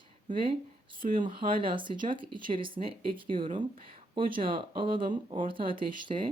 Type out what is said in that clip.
Ve suyum hala sıcak, içerisine ekliyorum. Ocağa alalım orta ateşte.